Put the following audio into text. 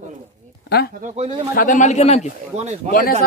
হ্যাঁ, খাতার মালিকের নাম কি? গণেশ।